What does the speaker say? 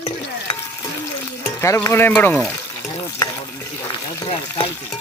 கருவேப்பிலையும் போடுங்க.